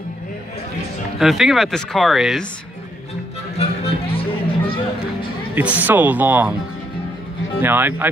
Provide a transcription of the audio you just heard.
Now the thing about this car is it's so long. Now, I've